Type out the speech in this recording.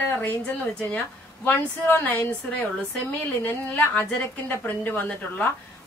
Range എന്ന് വെച്ച് കഴിഞ്ഞാൽ 1090 ഉള്ളൂ. സെമി ലിനനിലെ അജരക്കിന്റെ പ്രിന്റ് വന്നിട്ടുള്ള.